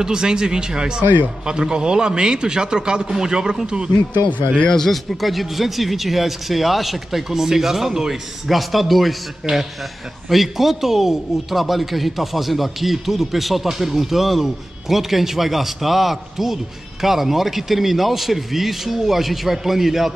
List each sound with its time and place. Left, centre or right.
0.0 s a man's voice: centre
4.7 s a man's voice: centre